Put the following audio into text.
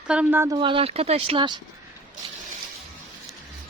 Da var arkadaşlar.